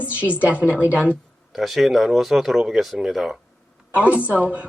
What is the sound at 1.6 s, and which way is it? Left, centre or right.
Speech, centre.